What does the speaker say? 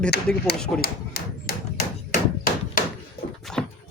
ভেতর দিকে প্রবেশ করি।